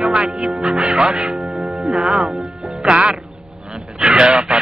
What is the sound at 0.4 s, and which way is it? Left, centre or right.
Speech, centre.